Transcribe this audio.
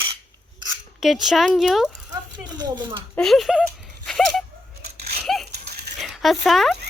Geçen yıl Aferin oğluma. Hasan.